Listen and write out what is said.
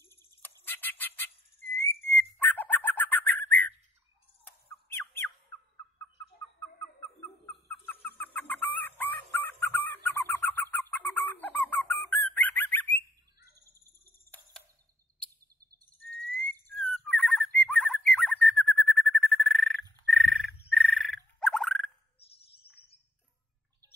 (no speech)